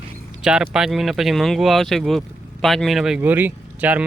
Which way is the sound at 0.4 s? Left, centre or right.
Centre.